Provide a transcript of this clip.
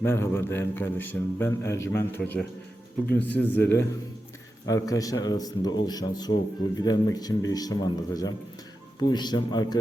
Merhaba değerli kardeşlerim, ben Ercüment Hoca. Bugün sizlere arkadaşlar arasında oluşan soğukluğu gidermek için bir işlem anlatacağım. Bu işlem arkadaşlar.